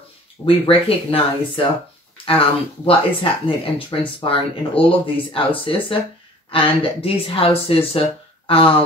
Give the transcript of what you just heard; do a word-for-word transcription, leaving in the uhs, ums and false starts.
We recognize uh, um, what is happening and transpiring in all of these houses. And these houses uh, um,